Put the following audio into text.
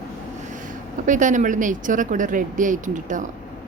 അപ്പോൾ ഇതാ നമ്മൾ നെയ്ച്ചോറൊക്കെ ഇവിടെ റെഡി ആയിട്ടുണ്ട് കേട്ടോ.